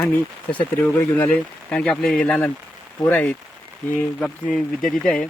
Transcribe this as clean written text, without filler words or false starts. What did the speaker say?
आम्ही छत्री वगैरे घेऊन आले, कारण की आपले लहान लहान पोरं आहेत, हे आपले विद्यार्थी आहे.